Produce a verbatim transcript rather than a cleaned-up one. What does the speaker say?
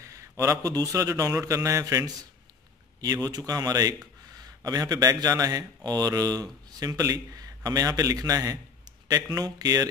और आपको दूसरा जो डाउनलोड करना है फ्रेंड्स, ये हो चुका हमारा एक। अब यहाँ पे बैक जाना है और सिंपली हमें यहाँ पे लिखना है टेक्नो केयर।